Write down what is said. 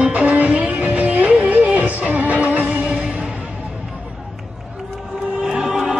పరేశ.